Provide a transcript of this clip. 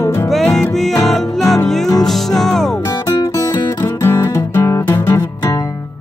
Baby, I love you so.